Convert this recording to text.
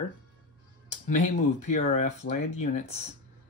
May move PRF land units.